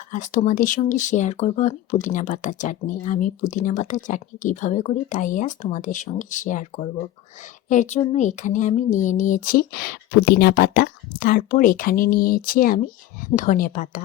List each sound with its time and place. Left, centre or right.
0.1 s speech: left